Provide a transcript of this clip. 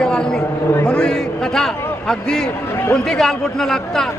नाही. म्हणून ही कथा अगदी कोणती गालबोट न लागता.